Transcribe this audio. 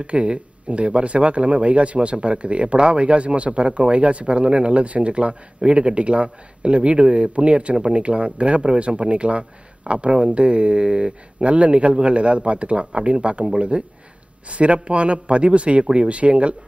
இந்த வர செவ்வாய்க்கிழமை வைகாசி மாதம் பிறக்குது. எப்படா வைகாசி மாதம் பிறக்கும், வைகாசி பிறந்தோடனே நல்லது செஞ்சுக்கலாம், வீடு கட்டிக்கலாம், இல்லை வீடு புண்ணியர்ச்சனை பண்ணிக்கலாம், கிரகப்பிரவேசம் பண்ணிக்கலாம், அப்புறம் வந்து நல்ல நிகழ்வுகள் ஏதாவது பார்த்துக்கலாம் அப்படின்னு பார்க்கும் பொழுது சிறப்பான பதிவு செய்யக்கூடிய விஷயங்கள்.